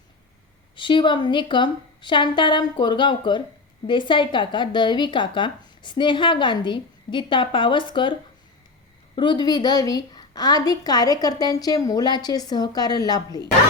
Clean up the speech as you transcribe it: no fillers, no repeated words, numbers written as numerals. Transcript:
शिवम निकम, शांताराम कोरगावकर, देसाई काका, दळवी काका, स्नेहा गांधी, गीता पावसकर, रुद्वी दळवी आदी कार्यकर्त्यांचे मोलाचे सहकार्य लाभले.